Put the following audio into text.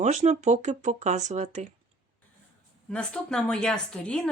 Можна поки показувати. Наступна моя сторінка.